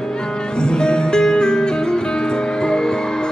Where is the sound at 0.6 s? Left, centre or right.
Left.